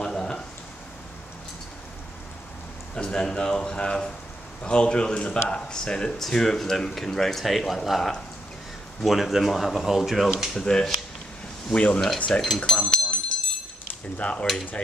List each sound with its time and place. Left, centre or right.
0.0 s a sound: centre
3.0 s a man's voice: centre
10.5 s speech: centre
11.7 s a man's voice: left
12.3 s speech: centre
12.7 s a sound: centre
14.1 s a man's voice: left